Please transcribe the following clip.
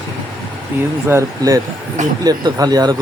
3-4 plate, এই প্লেটটা খালি আর।